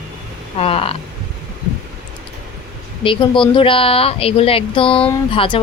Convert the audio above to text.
দেখুন বন্ধুরা, এগুলো একদম ভাজা।